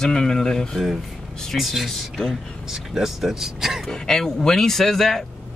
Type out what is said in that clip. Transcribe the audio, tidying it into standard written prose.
Zimmerman live. Streets is done. That's. And when he says that,